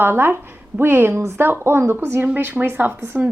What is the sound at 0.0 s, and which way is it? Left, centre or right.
A woman's voice, right.